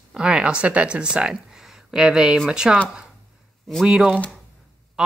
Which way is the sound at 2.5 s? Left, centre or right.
Centre.